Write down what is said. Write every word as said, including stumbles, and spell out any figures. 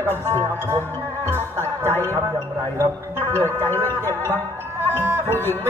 ครับเสียคม ตัดใจ ทำอย่างไรครับ เผื่อใจไว้เจ็บบ้าง ผู้หญิง